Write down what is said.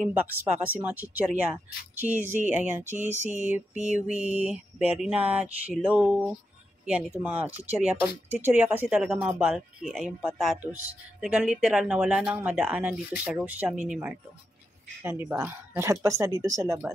Box pa kasi mga chichirya. Cheesy, ayan, cheesy, peewee, berry nuts, hello. Yan, ito mga chichirya. Pag chichirya kasi talaga mga bulky, ay yung patatos. Talagang literal na wala nang madaanan dito sa Rosia Mini Mart. Yan, di ba? Nalagpas na dito sa labas.